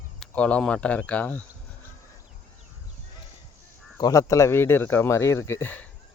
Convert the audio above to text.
குளம் மாட்டம் இருக்கா? குளத்துல வீடு இருக்கிற மாதிரி இருக்குது.